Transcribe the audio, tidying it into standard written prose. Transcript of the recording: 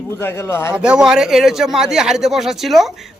বোঝা গেল। ব্যবহারে এর হচ্ছে মাদি, হাড়িতে বসা ছিল।